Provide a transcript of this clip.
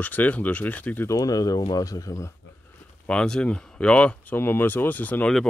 Hast du gesehen, du hast richtig die Donau da oben rausgekommen. Wahnsinn. Ja, sagen wir mal so, sie sind alle.